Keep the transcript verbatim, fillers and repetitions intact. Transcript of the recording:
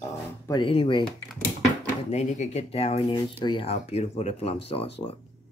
Uh, but anyway, Nene could get down in there and show you how beautiful the plum sauce looks.